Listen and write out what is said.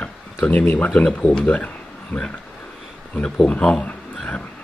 ตัวนี้มีวัดอุณหภูมิด้วยนะ อุณหภูมิห้องนะครับ